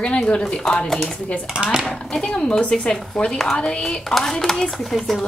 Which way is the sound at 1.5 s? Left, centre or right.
Centre.